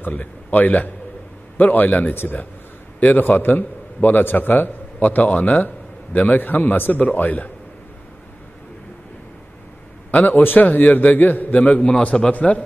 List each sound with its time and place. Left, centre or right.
0.0 s a man's voice: left
10.1 s a man's voice: left